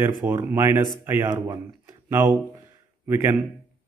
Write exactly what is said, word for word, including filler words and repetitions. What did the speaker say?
Therefore minus I R one. Now we can